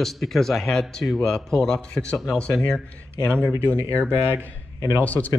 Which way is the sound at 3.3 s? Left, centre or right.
Left.